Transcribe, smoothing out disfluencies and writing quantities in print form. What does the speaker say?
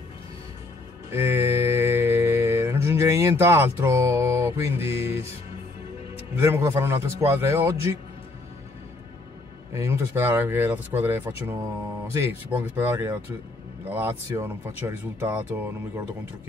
E non aggiungerei nient'altro, quindi vedremo cosa faranno altre squadre oggi. È inutile sperare che le altre squadre facciano. Sì, si può anche sperare che la Lazio non faccia risultato, non mi ricordo contro chi.